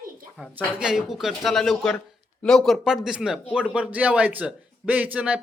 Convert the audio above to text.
हा, चला घ्या हे कुकर, चला लवकर लवकर, पट दिसणं, पोटभर जेवायचं, बेहायचं नाही.